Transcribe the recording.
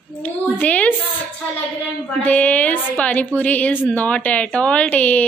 This pani puri is not at all tasty.